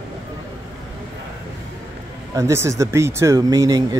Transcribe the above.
And this is the B2, meaning